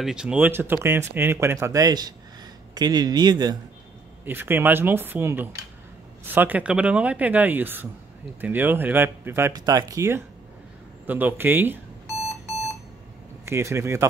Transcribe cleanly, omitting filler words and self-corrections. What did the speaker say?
Ali de noite, eu tô com N4010, que ele liga e fica a imagem no fundo. Só que a câmera não vai pegar isso, entendeu? Ele vai apitar aqui, dando OK, que significa que tá.